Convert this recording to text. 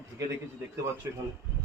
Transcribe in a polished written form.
ঢেকে রেখেছি, দেখতে পাচ্ছ এখানে।